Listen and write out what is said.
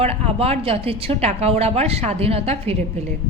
আবার যথেচ্ছ টাকা ওড়াবার স্বাধীনতা ফিরে পেলেন।